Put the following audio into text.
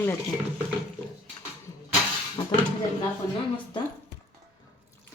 आता ह्याच्यातलं आपण ना मस्त.